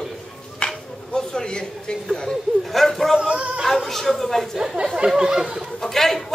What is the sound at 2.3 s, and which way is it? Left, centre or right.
A woman's voice, centre.